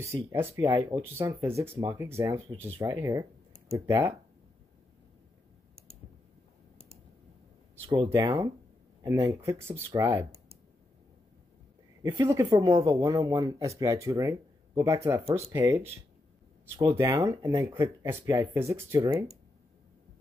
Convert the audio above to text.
See SPI Ultrasound Physics Mock Exams, which is right here. Click that. Scroll down and then click subscribe. If you're looking for more of a one-on-one SPI tutoring, go back to that first page, scroll down, and then click SPI Physics Tutoring.